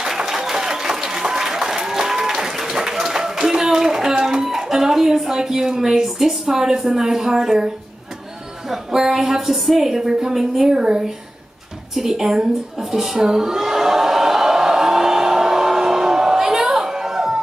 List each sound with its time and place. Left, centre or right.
0.1 s applause: centre
4.2 s a sound: centre
6.0 s a woman's voice: centre
8.9 s a woman's voice: centre
10.7 s a woman's voice: right
13.2 s a sound: centre